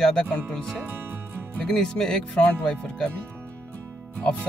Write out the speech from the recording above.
ज़्यादा कंट्रोल से, लेकिन इसमें एक फ्रंट वाइपर का भी ऑप्शन।